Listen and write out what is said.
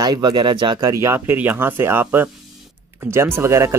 Live वगैरह जाकर, या फिर यहाँ से आप जेम्स वगैरह।